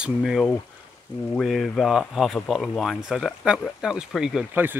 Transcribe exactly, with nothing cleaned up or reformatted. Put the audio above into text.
Meal with uh, half a bottle of wine. So that, that, that was pretty good. The place